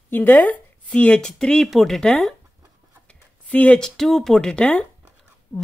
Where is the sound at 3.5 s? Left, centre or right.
Left.